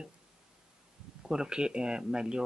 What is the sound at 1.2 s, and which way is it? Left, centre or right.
Speech, centre.